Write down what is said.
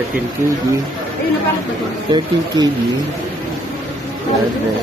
13 KD. 13 KD. Yan.